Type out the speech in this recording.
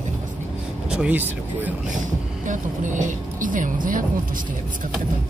ますね。そう、いいっすね、こういうのね。で、あとこれ以前小津屋港として使ってた。